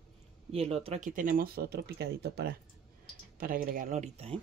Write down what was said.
Y el otro, aquí tenemos otro picadito para agregarlo ahorita, ¿eh?